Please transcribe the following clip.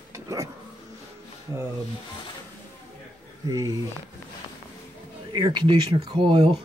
The air conditioner coil.